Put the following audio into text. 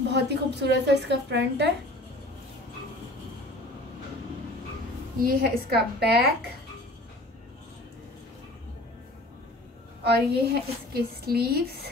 बहुत ही खूबसूरत सा इसका फ्रंट है, ये है इसका बैक और ये है इसके स्लीव्स।